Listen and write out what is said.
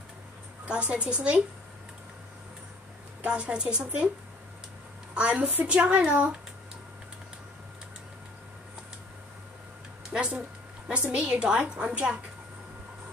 Guys, can I tell you something? I'm a vagina. Nice to meet you, Di. I'm Jack.